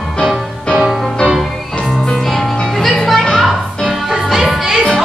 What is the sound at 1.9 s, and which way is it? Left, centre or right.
Music, centre.